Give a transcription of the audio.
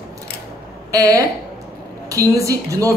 É 15 de novembro.